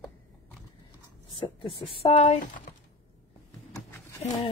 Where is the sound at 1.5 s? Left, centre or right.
Left.